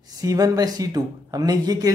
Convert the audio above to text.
C1 by C2 हमने ये case.